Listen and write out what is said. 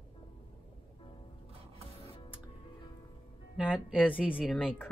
Not as easy to make